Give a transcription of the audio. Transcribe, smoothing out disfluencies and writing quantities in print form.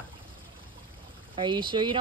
Are you sure you don't?